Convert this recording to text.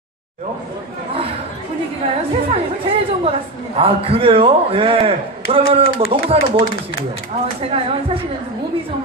분위기가요 세상에서 제일 좋은 것 같습니다. 아, 그래요? 예. 그러면은 뭐 농사는 뭐 지시고요? 제가요 사실은 좀 몸이 좀.